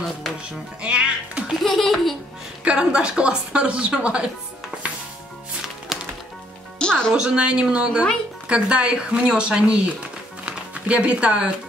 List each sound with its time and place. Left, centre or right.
0.8 s music: right
1.6 s a child's voice: centre
2.6 s a woman's voice: right
5.9 s music: centre
6.8 s music: centre
7.2 s a woman's voice: right
10.4 s music: right